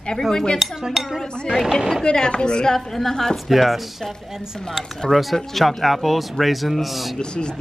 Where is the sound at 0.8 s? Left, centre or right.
Centre.